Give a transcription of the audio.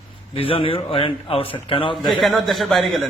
Reason you went outside? কেন? কেন দেশের বাইরে গেলেন?